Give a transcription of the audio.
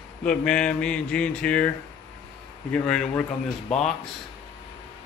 Look, man, me and Gene's here. We're getting ready to work on this box.